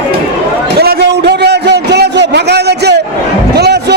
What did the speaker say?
চলে আসো, উঠে উঠে আসো, চলে আসো, ফাঁকা হয়ে গেছে, চলে আসো।